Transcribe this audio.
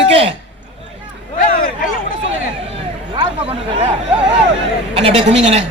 அண்ணா அப்படியே குமிங்கண்ணே.